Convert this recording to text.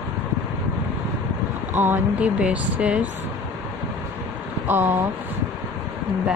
On the basis of